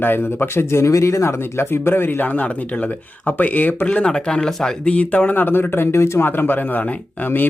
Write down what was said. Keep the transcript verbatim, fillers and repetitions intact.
ഉണ്ടായിരുന്നത്. പക്ഷേ ജനുവരിയിൽ നടന്നിട്ടില്ല, ഫെബ്രുവരിയിലാണ് നടന്നിട്ടുള്ളത്. അപ്പോൾ ഏപ്രിലിൽ നടക്കാനുള്ള സാധ്യത, ഇത് ഈ തവണ നടന്നൊരു ട്രെൻഡ് വെച്ച് മാത്രം പറയുന്നതാണ്. മേ.